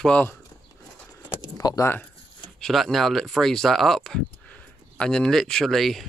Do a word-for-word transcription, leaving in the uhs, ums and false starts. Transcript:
Well, pop that. So that now frees that up, and then literally.